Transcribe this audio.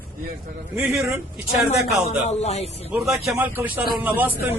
Mühürüm içeride kaldı. Burada Kemal Kılıçdaroğlu'na bastığım.